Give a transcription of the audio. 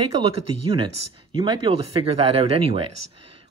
Take a look at the units, you might be able to figure that out anyways.